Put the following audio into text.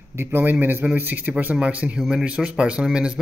Diploma in management with 60% marks in human resource, personnel management.